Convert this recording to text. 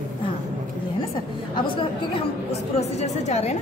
हाँ, ये है ना सर। अब उसको, क्योंकि हम उस प्रोसीजर से जा रहे हैं ना।